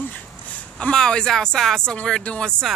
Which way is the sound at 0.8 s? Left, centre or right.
Centre.